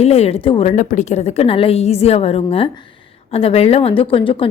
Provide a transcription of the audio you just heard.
கையில் எடுத்து உருண்டை பிடிக்கிறதுக்கு நல்லா ஈஸியாக வருங்க. அந்த வெல்லம் வந்து கொஞ்சம் கொஞ்சம்.